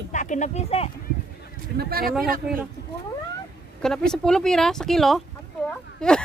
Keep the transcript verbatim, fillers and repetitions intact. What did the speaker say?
Tak genepi sik. Emang pira? sepuluh lah. Genepi sepuluh pira? Sekilo? Apa?